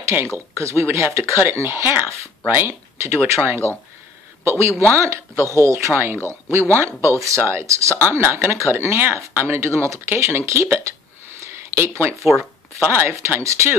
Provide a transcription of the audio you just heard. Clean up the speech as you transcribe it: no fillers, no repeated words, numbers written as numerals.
Rectangle, because we would have to cut it in half, right, to do a triangle. But we want the whole triangle. We want both sides, so I'm not going to cut it in half. I'm going to do the multiplication and keep it. 8.45 times 2.